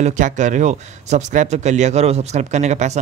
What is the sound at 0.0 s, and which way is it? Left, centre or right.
Speech, right.